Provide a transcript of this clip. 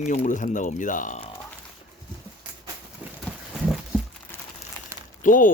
용으로 샀나 봅니다. 또.